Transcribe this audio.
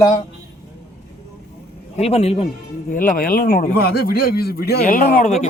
ಇಲ್ಲಿ ಬನ್ನಿ, ಇಲ್ಲಿ ಬನ್ನಿ. ಇದು ಎಲ್ಲರೂ ನೋಡ್ಬೇಕು. ಅದೇ ವಿಡಿಯೋ ವಿಡಿಯೋ. ಎಲ್ಲರೂ ನೋಡ್ಬೇಕು.